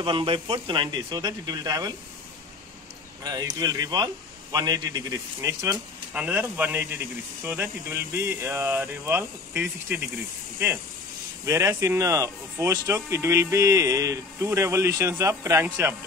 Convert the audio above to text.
1 by 4 to 90, so that it will travel, it will revolve 180 degrees. Next one, another 180 degrees, so that it will be revolve 360 degrees. Okay. Whereas in 4 stroke it will be two revolutions of crankshaft.